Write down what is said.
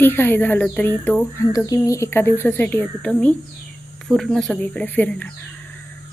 काही झालं तरी तो म्हणतो की मी एका दिवसासाठी येतो, तर मी पूर्ण सगळीकडे फिरणार.